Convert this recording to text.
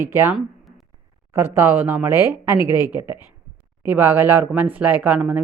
കർത്താവ് നമ്മളെ അനുഗ്രഹിക്കട്ടെ. ഈ ഭാഗം എല്ലാവർക്കും മനസ്സിലായി കാണുമെന്ന്.